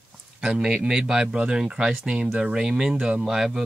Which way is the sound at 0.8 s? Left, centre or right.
Centre.